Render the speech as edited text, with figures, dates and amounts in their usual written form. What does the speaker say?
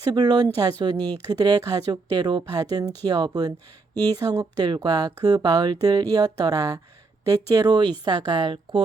스불론 자손이 그들의 가족대로 받은 기업은 이 성읍들과 그 마을들이었더라. 넷째로 잇사갈 곧